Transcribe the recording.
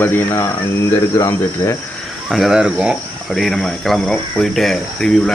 பார்த்தீங்கன்னா அங்கே இருக்கிற ராம் தேட்ரு அங்கே தான் இருக்கும். அப்படியே நம்ம கிளம்புறோம், போயிட்டு ரிவ்யூலாம்.